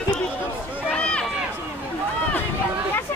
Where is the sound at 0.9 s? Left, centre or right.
Centre.